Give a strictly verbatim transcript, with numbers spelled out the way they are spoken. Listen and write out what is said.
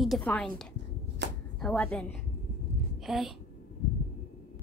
Need to find a weapon. Okay?